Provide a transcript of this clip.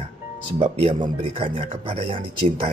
Sebab Ia memberikannya kepada yang dicintai.